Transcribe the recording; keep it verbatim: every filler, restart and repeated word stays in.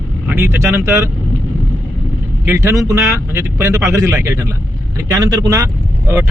आणि त्याच्यानंतर केलठणहून पुन्हा, म्हणजे तिथपर्यंत पालघर जिल्हा आहे केलठणला, आणि त्यानंतर पुन्हा अ,